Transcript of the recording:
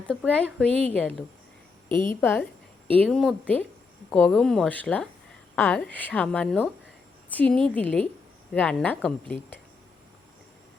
তো প্রায় হয়েই গেল। এইবার এর মধ্যে গরম মশলা আর সামান্য চিনি দিলেই রান্না কমপ্লিট।